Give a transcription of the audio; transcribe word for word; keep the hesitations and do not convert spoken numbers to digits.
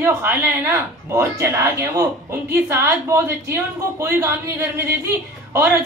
जो खाला है ना, बहुत चालाक है वो, उनकी सास बहुत अच्छी है, उनको कोई काम नहीं करने देती और।